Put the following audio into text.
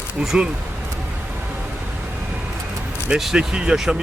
Uzun mesleki yaşamı.